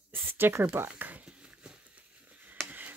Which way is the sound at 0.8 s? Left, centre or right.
Right.